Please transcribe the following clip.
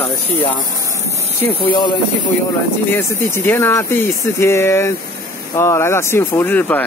的夕阳，幸福游轮，幸福游轮，今天是第几天呢？第四天。哦，来到幸福日本。